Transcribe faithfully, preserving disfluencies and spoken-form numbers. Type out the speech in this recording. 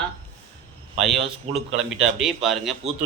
பையன் ஸ்கூலுக்கு கிளம்பிட்டா. அப்படி பாருங்கள், பூத்து.